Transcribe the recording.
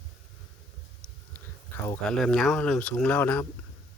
เขาก็เริ่มยาวเริ่มสูงแล้วนะครับ